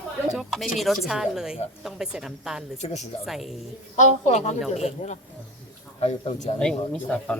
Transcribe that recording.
ไม่มีรสชาติเลย ต้องไปใส่น้ำตาลหรือใส่ อย่างอื่นเอาเอง 还有豆浆。哎，你啥？